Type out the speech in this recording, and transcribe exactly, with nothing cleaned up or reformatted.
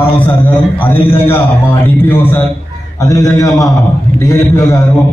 Sir గారు, అదేవిధంగా మా డిపిఓ సార్, అదేవిధంగా మా డిఎల్పిఓ గారు.